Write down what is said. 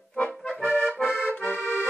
(no speech)